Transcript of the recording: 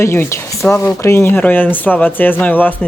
Слава Україні, героям слава! Це я знаю власне.